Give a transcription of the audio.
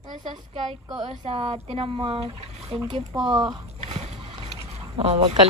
Subscribe ko sa Tinamon. Thank you po. Oh, wag.